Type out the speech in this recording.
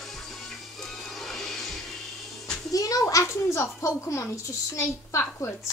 Do you know Ekans off Pokemon is just snake backwards?